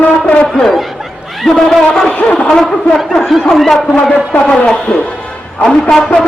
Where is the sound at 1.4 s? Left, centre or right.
Centre.